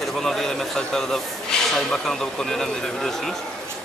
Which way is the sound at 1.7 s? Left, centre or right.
Centre.